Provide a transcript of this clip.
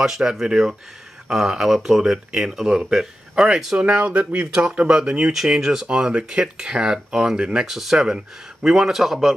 Watch that video. I'll upload it in a little bit. Alright, so now that we've talked about the new changes on the KitKat on the Nexus 7, we want to talk about